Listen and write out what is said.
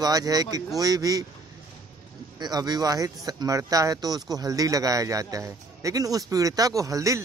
रिवाज है कि कोई भी अविवाहित मरता है तो उसको हल्दी लगाया जाता है, लेकिन उस पीड़िता को हल्दी।